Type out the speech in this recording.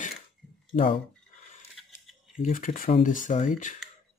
Now lift it from this side.